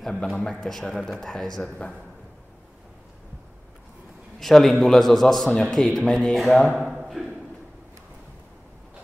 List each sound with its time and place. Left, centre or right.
0.0 s a man's voice: centre
4.4 s a man's voice: centre
6.9 s a sound: centre